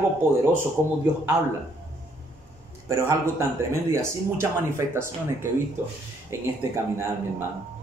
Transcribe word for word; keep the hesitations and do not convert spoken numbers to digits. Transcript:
Poderoso como Dios habla. Pero es algo tan tremendo y así muchas manifestaciones que he visto en este caminar, mi hermano.